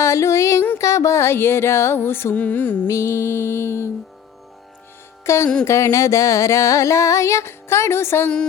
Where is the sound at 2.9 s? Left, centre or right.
Left.